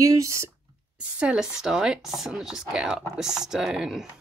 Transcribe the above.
Use Celestites, and I'll just get out the stone.